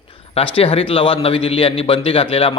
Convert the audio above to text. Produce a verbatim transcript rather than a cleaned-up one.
राष्ट्रीय हरित लवाद, नवी दिल्ली यांनी बंदी घातलेल्या.